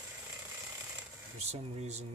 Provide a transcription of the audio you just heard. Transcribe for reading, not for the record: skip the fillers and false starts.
For some reason,